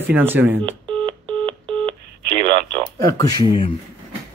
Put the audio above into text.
Finanziamento. Sì, pronto. Eccoci.